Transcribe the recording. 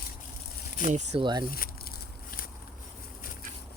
ในสวน